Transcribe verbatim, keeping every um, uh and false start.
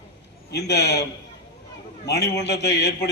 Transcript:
இந்த மணிமண்டபத்தை ஏற்படுத்தி.